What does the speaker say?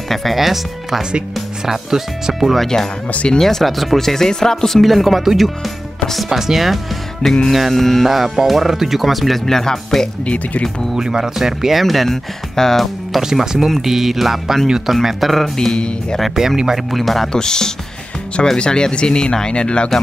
TVS Classic 110 aja. Mesinnya 110 cc, 109,7 pas-pasnya, dengan power 7,99 HP di 7500 rpm dan torsi maksimum di 8 Nm di RPM 5500. Sobat bisa lihat di sini. Nah, ini adalah